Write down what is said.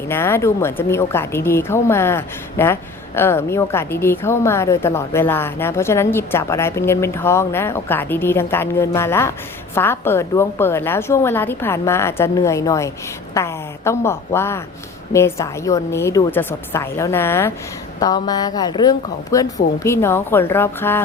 นะ ดูเหมือนจะมีโอกาสดีๆเข้ามานะ มีโอกาสดีๆเข้ามาโดยตลอดเวลานะ เพราะฉะนั้นหยิบจับอะไรเป็นเงินเป็นทองนะ โอกาสดีๆทางการเงินมาละ ฟ้าเปิดดวงเปิดแล้วช่วงเวลาที่ผ่านมาอาจจะเหนื่อยหน่อย แต่ต้องบอกว่าเมษายนนี้ดูจะสดใสแล้วนะ ต่อมาค่ะเรื่องของเพื่อนฝูงพี่น้องคนรอบข้าง